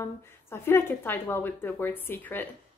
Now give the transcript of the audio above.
So I feel like it tied well with the word secret.